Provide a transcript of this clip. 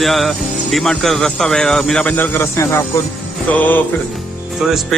D mart का रास्ता, मीरा भाईंदर का रास्ते आपको। तो फिर तो।